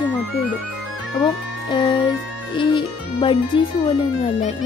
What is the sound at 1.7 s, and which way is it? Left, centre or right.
Speech, centre.